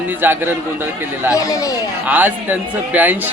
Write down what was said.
जागरण गोंधळ केलेला आहे. आज त्यांचं 82.